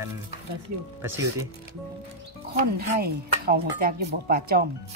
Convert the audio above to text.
ปลาซิว ปลาซิวติ คนไทยเขาฮู้จักอยู่บ่ปลาจ่อม